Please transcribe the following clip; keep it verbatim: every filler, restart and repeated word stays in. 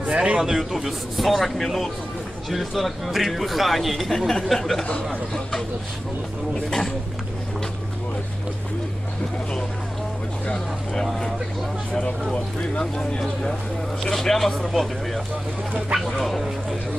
Скоро на ютубе сорок минут. Через сорок минут. Трепыханий. Вчера прямо с работы приехал.